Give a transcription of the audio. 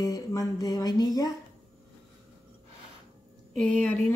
De vainilla, harina.